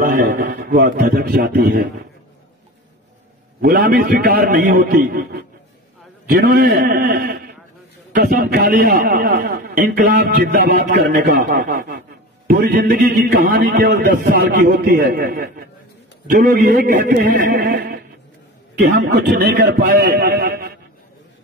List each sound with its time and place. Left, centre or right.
0.0 s a man's voice: right
3.6 s a man's voice: right